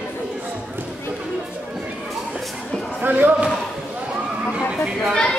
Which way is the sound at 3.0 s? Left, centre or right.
Right.